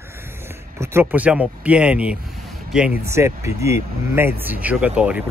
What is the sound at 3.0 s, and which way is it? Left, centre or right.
Speech, right.